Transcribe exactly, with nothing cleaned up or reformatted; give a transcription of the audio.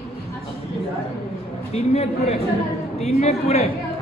तीन मिनट पूरे, तीन मिनट पूरे।